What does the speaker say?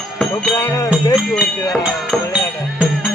சூப்பரான ஒரு பேச்சு ஒருத்தர் விளையாட.